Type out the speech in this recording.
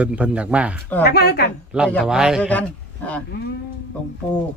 พิ่นอยากมา อยากมาคือกัน ร่ำถวาย อยากมาคือกัน หลวงปู่